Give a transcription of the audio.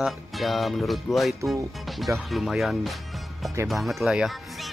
Ya menurut gua itu udah lumayan oke banget lah ya.